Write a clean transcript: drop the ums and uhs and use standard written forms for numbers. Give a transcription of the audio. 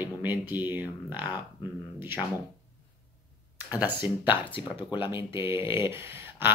Momenti diciamo, ad assentarsi proprio con la mente e a